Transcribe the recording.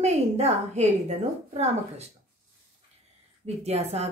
ಹೆಮ್ಮೆಯಿಂದ ಹೇಳಿದನು ರಾಮಕೃಷ್ಣ. ವಿದ್ಯಾಸಾಗರ.